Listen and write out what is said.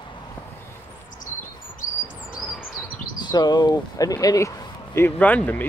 So, any random.